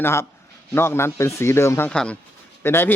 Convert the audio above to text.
นะครับ นอกนั้นเป็นสีเดิมทั้งคัน เป็นไงพี่